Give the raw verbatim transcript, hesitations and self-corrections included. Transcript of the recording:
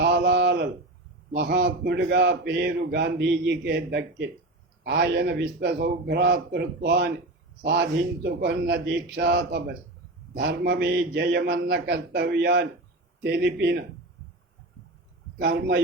కాలాలలో మహాత్ముడిగా పేరు గాంధీజీకే దక్కింది. ఆయన విశ్వ సౌభ్రాతృత్వాన్ని సాధించుకున్న దీక్షా తపస్సు, ధర్మమే జయమన్న కర్తవ్యాన్ని తెలిపిన కర్మ.